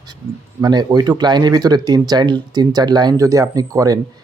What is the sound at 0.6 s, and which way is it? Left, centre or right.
Speech, centre.